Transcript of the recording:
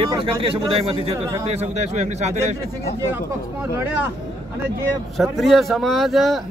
એ પણ ક્ષત્રિય સમુદાયમાંથી છે, તો ક્ષત્રિય સમુદાય શું એમની સાથે રહેશે? ક્ષત્રિય સમાજ.